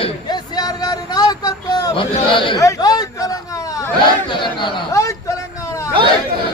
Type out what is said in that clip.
కేసీఆర్ గారి నాయకత్వం. జై తెలంగాణ, జై తెలంగాణ.